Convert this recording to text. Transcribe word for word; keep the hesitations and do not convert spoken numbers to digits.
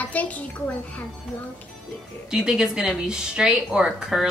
I think she's going to have long hair. Do you think it's gonna be straight or curly?